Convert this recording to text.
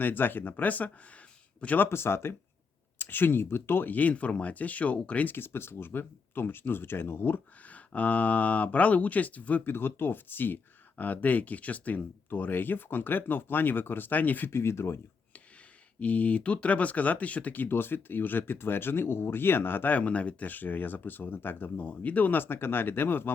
Навіть західна преса почала писати, що нібито є інформація, що українські спецслужби, в тому числі, ну, звичайно, ГУР, брали участь в підготовці деяких частин туарегів, конкретно в плані використання FPV-дронів. І тут треба сказати, що такий досвід і вже підтверджений у ГУР є. Нагадаю, ми навіть теж, я записував не так давно відео у нас на каналі, де ми з вами